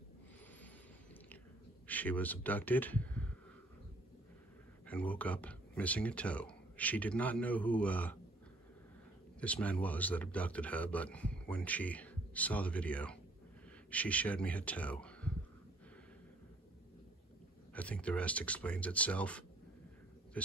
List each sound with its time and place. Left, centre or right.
1.9 s speech: centre
4.8 s speech: centre
9.4 s speech: centre
17.7 s speech: centre